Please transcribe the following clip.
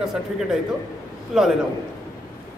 Certificate है तो ला लेना।